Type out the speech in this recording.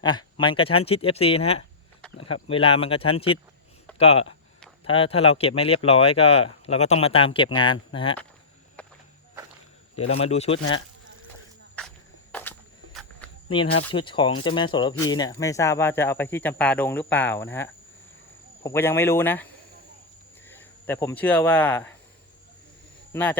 อ่ะมันกระชั้นชิด FC นะฮะ นะครับ เวลามันกระชั้นชิด ก็ ถ้าเราเก็บไม่เรียบร้อยก็เราก็ต้องมาตามเก็บงานนะฮะ เดี๋ยวเรามาดูชุดนะฮะ นี่นะครับชุดของเจ้าแม่โสระพีเนี่ยไม่ทราบว่าจะเอาไปที่จำปาดงหรือเปล่านะฮะ ผมก็ยังไม่รู้นะ แต่ผมเชื่อว่า น่าจะ